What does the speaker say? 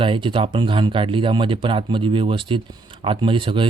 आहे, तिथं आपण घाण काढली. त्यामध्ये पण आतमध्ये व्यवस्थित आतमध्ये सगळे.